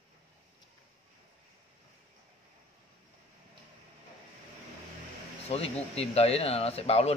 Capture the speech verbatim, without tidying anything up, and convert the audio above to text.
Số dịch vụ tìm thấy là nó sẽ báo luôn.